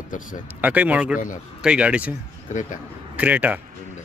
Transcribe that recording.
છે. આ કઈ મોડલ, કઈ ગાડી છે? ક્રેટા. ક્રેટા.